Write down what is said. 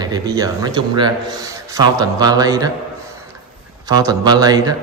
Thì bây giờ nói chung ra Fountain Valley đó.